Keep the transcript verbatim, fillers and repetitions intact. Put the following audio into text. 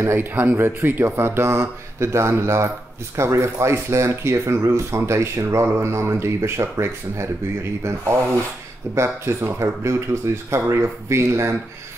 eight hundred, Treaty of Verdun, the Danelaw, discovery of Iceland, Kiev and Rus Foundation, Rollo and Normandy, Bishoprics and Hedeby, Ribe and Aarhus, the baptism of Harald Bluetooth, the discovery of Vinland,